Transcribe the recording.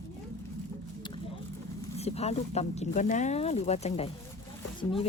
สิพาลูกตำกินก่อนนะ หรือว่าจั่งใด สิมีเว